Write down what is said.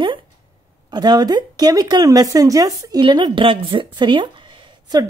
அதாவது chemical messengers இல்லைன்னா drugs, சரியா? ஸோ.